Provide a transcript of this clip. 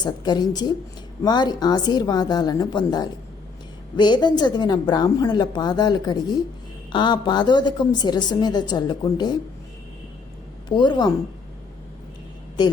సత్కరించి వారి ఆశీర్వాదాలను పొందాలి. వేదం చదివిన బ్రాహ్మణుల పాదాలు కడిగి ఆ పాదోదకం శిరస్సు మీద చల్లుకుంటే పూర్వం.